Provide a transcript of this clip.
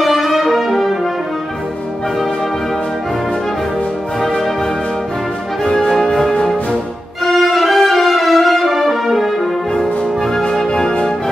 (no speech)